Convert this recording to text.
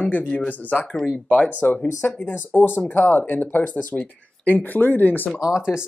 Younger viewers, Zachary Beitzel, who sent me this awesome card in the post this week, including some artist